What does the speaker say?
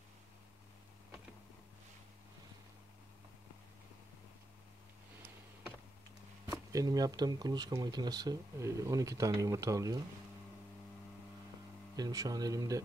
Benim yaptığım kuluçka makinesi 12 tane yumurta alıyor. Benim şu an elimde.